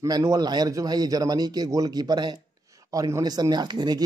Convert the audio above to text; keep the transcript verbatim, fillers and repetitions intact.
Manuel Neuer जो है ये जर्मनी के गोलकीपर हैं और इन्होंने संन्यास लेने की।